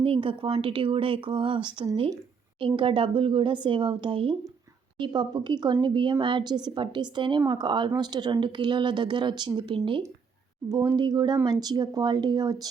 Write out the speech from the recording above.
ఇంకా క్వాంటిటీ కూడా ఎక్కువగా వస్తుంది. ఇంకా డబ్బులు కూడా సేవ్ అవుతాయి. ఈ పప్పుకి కొన్ని బియ్యం యాడ్ చేసి పట్టిస్తేనే మాకు ఆల్మోస్ట్ 2 కిలోల దగ్గర వచ్చింది పిండి. బూందీ కూడా మంచిగా క్వాలిటీగా వచ్చింది.